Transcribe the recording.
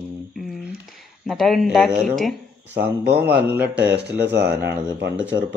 എന്നിട്ട് അത് ഉണ്ടാക്കിയിട്ട് സംഭവം നല്ല ടേസ്റ്റുള്ള സാധനമാണിത്. പണ്ട് ചെറുപ്പം.